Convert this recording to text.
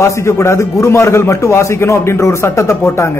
வாசிக்க கூடாது, குருமார்கள் மட்டும் வாசிக்கணும் அப்படின்ற ஒரு சட்டத்தை போட்டாங்க.